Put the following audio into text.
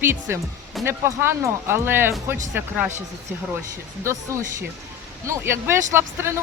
Піци непогано, але хочеться краще за ці гроші. До суші. Ну, якби я йшла б з.